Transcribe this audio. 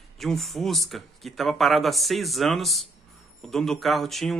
De um Fusca que estava parado há 6 anos. O dono do carro tinha